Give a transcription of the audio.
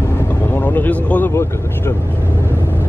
Da brauchen wir noch eine riesengroße Brücke, das stimmt.